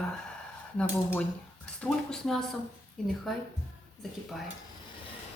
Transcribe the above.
На вогонь каструльку з м'ясом, і нехай закипає.